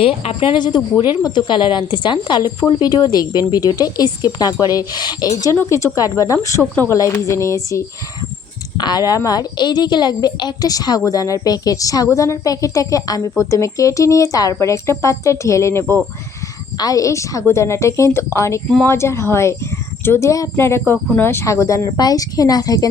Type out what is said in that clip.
আপনারা যদি গুড়ের মতো কালার আনতে চান তাহলে ফুল ভিডিও দেখবেন, ভিডিওটা স্কিপ না করে। এই জন্য কিছু কাঠবাদাম শুকনো গলায় ভেজে নিয়েছি। আর আমার এইদিকে লাগবে একটা সাগুদানার প্যাকেট। সাগুদানার প্যাকেটটাকে আমি প্রথমে কেটে নিয়ে তারপরে একটা পাত্রে ঢেলে নেব। আর এই সাগুদানাটা কিন্তু অনেক মজার হয়। যদি আপনারা কখনো সাগুদানার পায়েস খেয়ে না থাকেন।